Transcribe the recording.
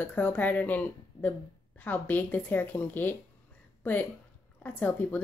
The curl pattern and how big this hair can get. But I tell people